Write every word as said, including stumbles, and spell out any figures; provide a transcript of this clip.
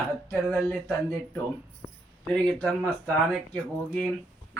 ಹತ್ತಿರದಲ್ಲಿ ತಂದಿಟ್ಟು ತಿರುಗಿ ತಮ್ಮ ಸ್ಥಾನಕ್ಕೆ ಹೋಗಿ.